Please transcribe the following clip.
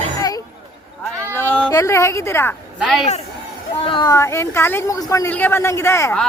ಎಲ್ರು ಹೇಗಿದ್ದೀರಾ? ಏನ್ ಕಾಲೇಜ್ ಮುಗಿಸ್ಕೊಂಡು ಇಲ್ಲಿಗೆ ಬಂದಂಗಿದೆ?